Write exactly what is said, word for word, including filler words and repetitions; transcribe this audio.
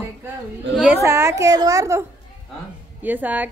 ¿Y esa A que, Eduardo? ¿Ah? ¿Y esa A?